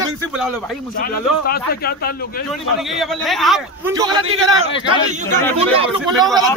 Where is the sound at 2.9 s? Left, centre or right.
Centre.